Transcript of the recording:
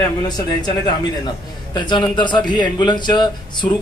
ॲम्ब्युलन्सच्या द्यायच्या नाही, ते आम्ही देणार. त्याच्यानंतर साहेब, ही ॲम्ब्युलन्सच्या सुरू.